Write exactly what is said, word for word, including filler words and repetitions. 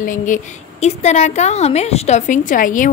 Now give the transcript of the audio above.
लेंगे। इस तरह का हमें स्टफिंग चाहिए।